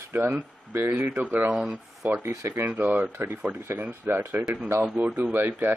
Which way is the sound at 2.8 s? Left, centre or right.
Right.